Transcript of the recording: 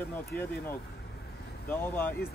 Jednog jedinog da ova.